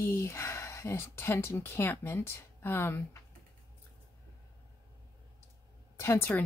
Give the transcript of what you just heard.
The tent encampment. Tents are in